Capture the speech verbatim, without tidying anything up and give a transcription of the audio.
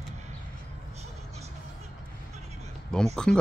너무 큰가?